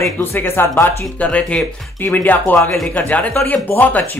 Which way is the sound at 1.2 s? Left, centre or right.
Left.